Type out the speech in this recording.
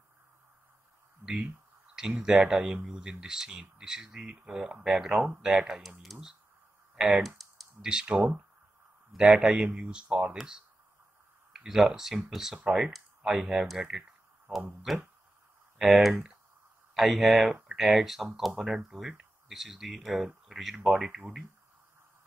The things that I am using this scene. This is the background that I am use, and this stone that I am used for this is a simple sprite. I have got it from Google, and I have attached some component to it. This is the rigid body 2D.